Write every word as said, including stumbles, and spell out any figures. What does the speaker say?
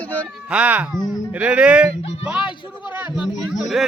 হ্যাঁ, রেডি।